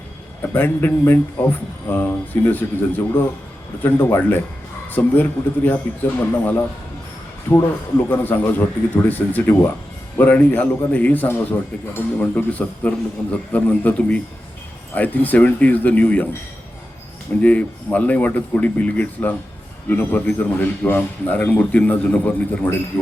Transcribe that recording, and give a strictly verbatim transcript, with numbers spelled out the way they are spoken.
अबॅन्डनमेंट of senior citizens एवढं प्रचंड वाढलं आहे. समवेअर कुठेतरी ह्या पिक्चरमधनं मला थोडं लोकांना सांगावंसं वाटतं की थोडे सेन्सिटिव्ह व्हा बरं. आणि ह्या लोकांना हेही सांगावंसं वाटतं की आपण जे म्हणतो की सत्तर लोकांना, सत्तर नंतर तुम्ही, I think seventy is the new young. म्हणजे मला नाही वाटत कोणी बिल गेट्सला जुनं फर्निचर म्हणेल किंवा नारायण मूर्तींना जुनं फर्निचर म्हणेल किंवा.